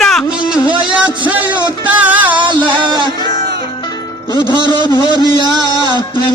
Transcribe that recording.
মন হইয়াছে উতালা, উধর ভরিয়া প্রেম।